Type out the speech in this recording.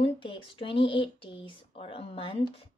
Moon takes 28 days or a month.